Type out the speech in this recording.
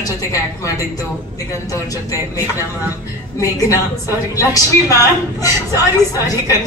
ಜೊತೆಗೆ ಆಕ್ಟ್ ಮಾಡಿದ್ದು, ದಿಗಂತ್ ಅವ್ರ ಜೊತೆ, ಮೇಘ್ನಾ ಮ್ಯಾಮ್, ಮೇಘ್ನಾ, ಸಾರಿ, ಲಕ್ಷ್ಮಿ ma'am, ಸಾರಿ ಸಾರಿ.